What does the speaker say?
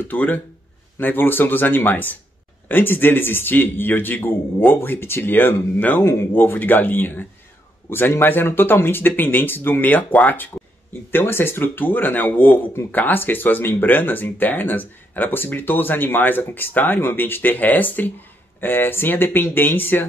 Estrutura na evolução dos animais. Antes dele existir, e eu digo o ovo reptiliano, não o ovo de galinha, né? Os animais eram totalmente dependentes do meio aquático. Então essa estrutura, né, o ovo com casca e suas membranas internas, ela possibilitou os animais a conquistarem um ambiente terrestre sem a dependência.